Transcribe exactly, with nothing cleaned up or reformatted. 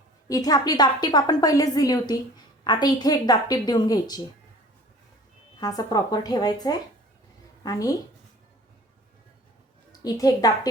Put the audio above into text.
इथे आपली दापटीप आपण पहिलेच दिली होती, आता इथे एक दापटीप देऊन घ्यायची. हा असा प्रॉपर ठेवायचा आहे आणि इथे एक दापटीप.